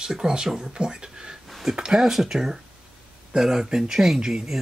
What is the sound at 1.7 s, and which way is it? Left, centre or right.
Speech, centre.